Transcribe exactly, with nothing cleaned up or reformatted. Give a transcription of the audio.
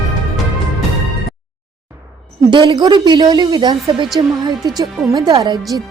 देलगुरी बिलोली विधानसभेचे महायुतीचे उमेदवार.